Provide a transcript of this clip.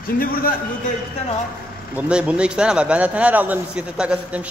Şimdi burada iki tane var. Bunda iki tane var. Ben zaten her aldığım bisiklete takas ettim.